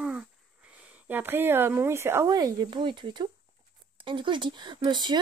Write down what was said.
Et après, Momo il fait ah ouais, il est beau et tout et tout. Et du coup, je dis monsieur.